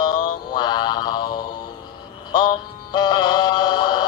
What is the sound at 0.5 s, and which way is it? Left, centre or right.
Mantra, centre.